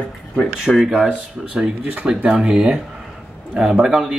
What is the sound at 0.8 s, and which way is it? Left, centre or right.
Speech, centre.